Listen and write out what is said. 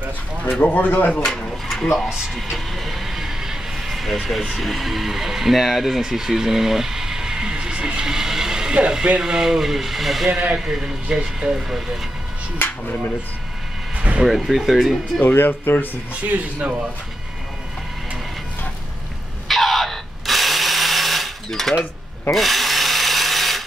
We go for the glass one. Plastic. That's gonna see shoes. Nah, it doesn't see shoes anymore. You got a Ben Rose and a Ben Eckert and a Jason Petticoat. Shoes. How many minutes? We're at 3:30. Oh, we have 30 seconds. Shoes is no option. Because, come on.